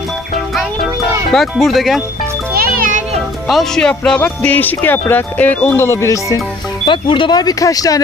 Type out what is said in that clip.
Anne bu ne? Bak burada gel. Al şu yaprağa bak, değişik yaprak. Evet, onu da alabilirsin. Bak burada var birkaç tane.